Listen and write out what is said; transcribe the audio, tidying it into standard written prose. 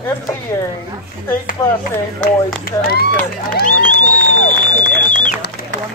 MCA State Class A Boys Tennis Championship.